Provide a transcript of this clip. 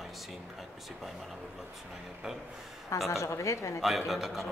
Մայիսին այդպիսի պայմանավորվածություն է եղել։ Հանձնաժողովի հետ Վենետիկի։ Այո, դատական։